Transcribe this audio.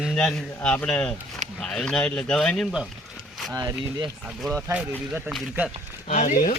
આપણે ભાઈ ના એટલે જવાય નહીં ને બાપ. આ રી લે, આ ગોળો થાય રે રતનજીન કર. આ રે.